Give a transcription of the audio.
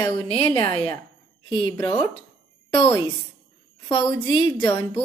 Khilaune laya. He brought toys. Fauji Jaunpur.